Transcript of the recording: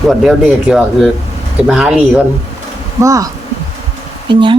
งวดเดี๋ยวนี้ก็สิว่าคือจะมาหาลีก่อน บ่ เป็นหยัง